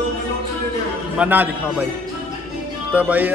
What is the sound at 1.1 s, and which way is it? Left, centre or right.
Speech, centre.